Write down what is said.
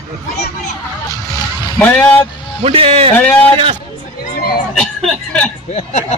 मळ्यात. मुंडे. तळ्यात.